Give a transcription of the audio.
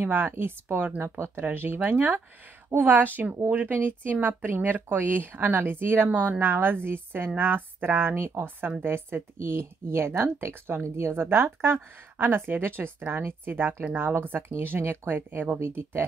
I sporna potraživanja. U vašim udžbenicima primjer koji analiziramo nalazi se na strani 81, tekstualni dio zadatka, a na sljedećoj stranici dakle nalog za knjiženje kojeg evo vidite.